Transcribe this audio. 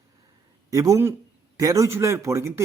এবং 13ই জুলাইয়ের পরে কিন্তু।